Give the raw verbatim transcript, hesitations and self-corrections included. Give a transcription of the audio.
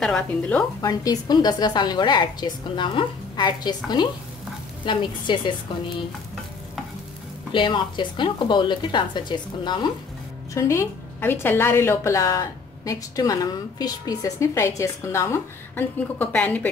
తర్వాత ఇందులో one tea spoon గసగసాలని కూడా యాడ్ చేసుకుందాము. యాడ్ చేసుకొని ఇలా మిక్స్ చేసేసుకొని ఫ్లేమ్ ఆఫ్ చేసుకొని ఒక బౌల్లోకి ట్రాన్స్ఫర్ చేసుకుందాము. చూడండి, అవి చల్లారే లోపల నెక్స్ట్ మనం ఫిష్ పీసెస్ని ఫ్రై చేసుకుందాము. అందుకే ఇంకొక ప్యాన్ని.